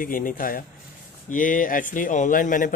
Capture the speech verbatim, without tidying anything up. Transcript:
यकीन नहीं था आया। ये एक्चुअली ऑनलाइन मैंने।